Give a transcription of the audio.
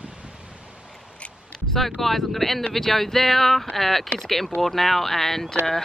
So guys, I'm going to end the video there. Kids are getting bored now, and